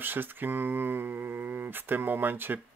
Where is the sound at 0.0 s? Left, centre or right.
Right.